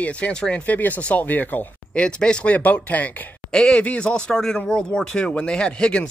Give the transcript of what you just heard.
It stands for Amphibious Assault Vehicle. It's basically a boat tank. AAVs all started in World War II when they had Higgins